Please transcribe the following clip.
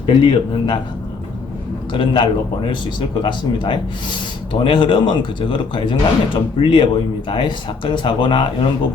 별일 없는 날, 그런 날로 보낼 수 있을 것 같습니다. 돈의 흐름은 그저 그렇고 애정관계 좀 불리해 보입니다. 사건 사고나 이런 부분.